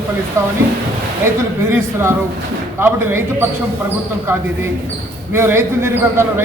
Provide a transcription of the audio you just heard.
రూపాయలు ఇస్తామని రైతులు బెదిరిస్తున్నారు. కాబట్టి రైతు పక్షం ప్రభుత్వం కాదు ఇది. మేము రైతుల దగ్గరికి వెళ్తాను.